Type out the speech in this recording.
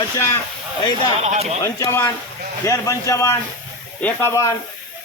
50, 55, 13 55, 51.